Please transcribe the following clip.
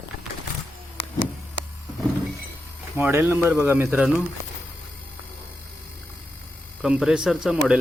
Model number बघा मित्रांनो, कंप्रेसरचा model.